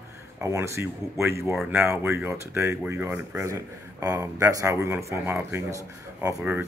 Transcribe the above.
I want to see where you are now, where you are today, where you are in the present. That's how we're going to form our opinions off of everything.